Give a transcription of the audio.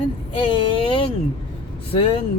นั่นเอง ซึ่ง